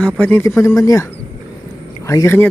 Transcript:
Apa ini teman-teman ya? Akhirnya.